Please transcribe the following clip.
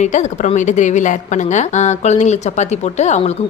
அதுக்கப்புறமேட்டு கிரேவியில் ஆட் பண்ணுங்கள். குழந்தைங்களுக்கு சப்பாத்தி போட்டு அவங்களுக்கும்.